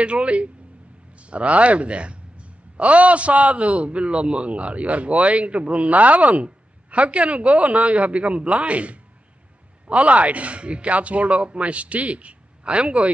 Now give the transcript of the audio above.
Immediately arrived there. Oh Sadhu Bilva Mangal, you are going to Vrindavan. How can you go now? You have become blind. All right, you catch hold of my stick. I am going.